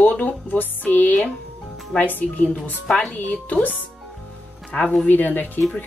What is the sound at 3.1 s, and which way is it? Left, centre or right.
Speech, left.